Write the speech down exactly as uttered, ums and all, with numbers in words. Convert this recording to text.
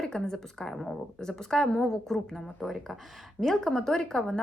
Не запускає мову. Запускає мову крупна моторика. Мілка моторика, вона.